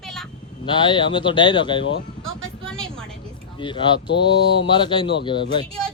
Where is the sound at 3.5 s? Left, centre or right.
Left.